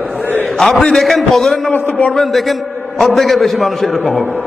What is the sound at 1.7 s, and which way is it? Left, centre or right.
Speech, left.